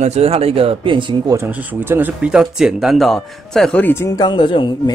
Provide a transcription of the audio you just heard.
那只是它的一个变形过程是属于真的是比较简单的哦，在合体金刚的这种每。